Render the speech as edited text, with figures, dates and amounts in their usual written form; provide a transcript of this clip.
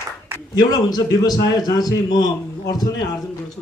एउटा हुन्छ व्यवसाय जहाँ चाहिँ म अर्थ नै आर्जन गर्छु।